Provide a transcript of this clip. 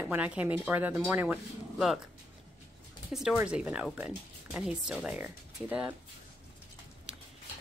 When I came in, or the other morning, look, his door's even open and he's still there. See that?